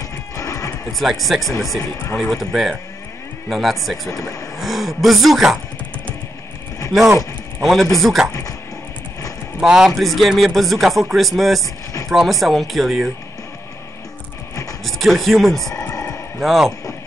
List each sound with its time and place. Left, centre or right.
0.4 s neigh: left
0.9 s a man's voice: centre
6.9 s a man's voice: centre
8.3 s speech: left
9.6 s a man's voice: centre
14.5 s a sound: left
14.9 s speech: centre
15.8 s a sound: left
16.3 s a man's voice: centre